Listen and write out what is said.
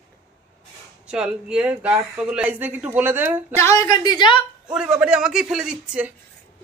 চল গিয়ে গা হাত পাগুলো দেখে একটু বলে দে। যাও এখান দিয়ে যাও। ওরে বাবারে, আমাকেই ফেলে দিচ্ছে।